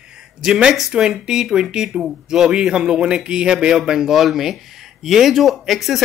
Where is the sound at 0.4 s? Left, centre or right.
Centre.